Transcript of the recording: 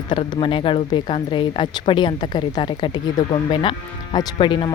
ಥರದ್ದು ಮನೆಗಳು ಬೇಕಂದರೆ ಇದು ಅಚ್ಪಡಿ ಅಂತ ಕರೀತಾರೆ ಕಟ್ಟಿಗೆದು ಗೊಂಬೆನ. ಅಚ್ಪಡಿನ.